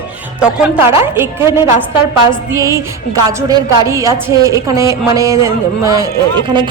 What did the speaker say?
তখন তারা এখানে রাস্তার পাশ দিয়েই গাজরের গাড়ি আছে এখানে, মানে এখানে।